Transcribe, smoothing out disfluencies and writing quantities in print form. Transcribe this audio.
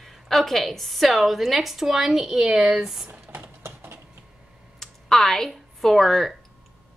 Okay, so the next one is I for